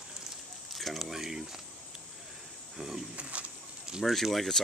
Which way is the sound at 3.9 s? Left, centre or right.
Centre.